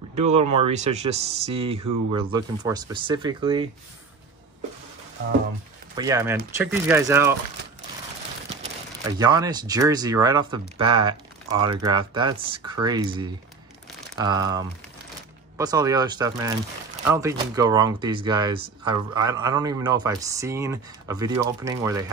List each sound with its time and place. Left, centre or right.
0.1 s speech: right
5.9 s a man's voice: centre
9.0 s a man's voice: centre